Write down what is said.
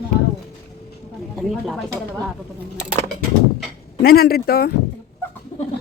Ano yung plato to? Plato to naman. 900 to.